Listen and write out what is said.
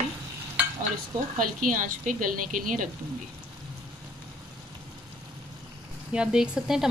और इसको हल्की आंच पे गलने के लिए रख दूँगी। ये आप देख सकते हैं।